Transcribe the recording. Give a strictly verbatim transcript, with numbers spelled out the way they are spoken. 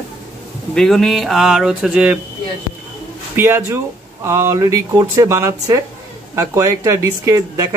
বেগুনি আর হচ্ছে যে পেঁয়াজু অলরেডি করছে, বানাচ্ছে। কয়েকটা ডিস্কে দেখা।